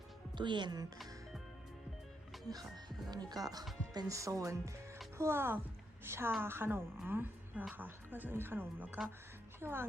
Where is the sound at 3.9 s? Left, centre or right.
Right.